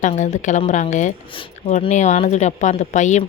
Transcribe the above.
அங்கேருந்து கிளம்புறாங்க. உடனே வானதியோட அப்பா அந்த பையன்.